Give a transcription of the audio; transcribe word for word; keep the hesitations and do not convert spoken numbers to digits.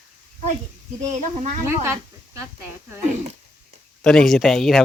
เอ้ยสิเดลงให้มา งั้นกัดกัดแตกเลย ตัวนี้ก็สิแตกอีกแถว